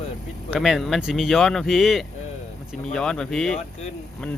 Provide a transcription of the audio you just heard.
ปิดปิดเปิด ก็แม่น มันสิมีย้อนมาพี้ เออ มันสิมีย้อนมาพี้ ย้อนขึ้น มัน